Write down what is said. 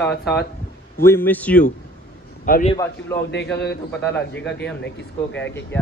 साथ साथ we miss you. अब ये बाकी व्लॉग देखेगा तो पता लग जाएगा कि हमने किसको कहा कि क्या।